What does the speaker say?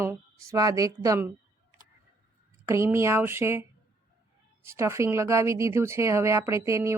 સ્વાદ એકદમ ક્રીમી આવશે. સ્ટફિંગ લગાવી દીધું છે. હવે આપણે તેની